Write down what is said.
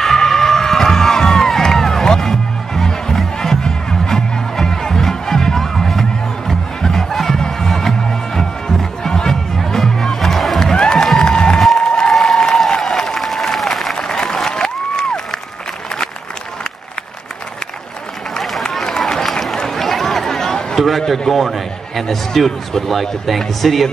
Director Gornick and the students would like to thank the City of